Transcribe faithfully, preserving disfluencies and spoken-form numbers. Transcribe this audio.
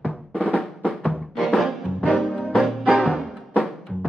(no speech)